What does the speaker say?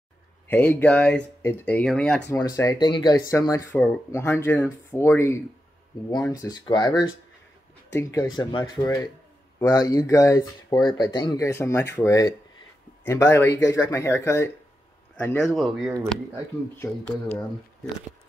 Hey guys, it's Aomi. I just want to say thank you guys so much for 141 subscribers. Thank you guys so much for it. Well, you guys support, but thank you guys so much for it. And by the way, you guys like my haircut? I know it's a little weird, but I can show you guys around here.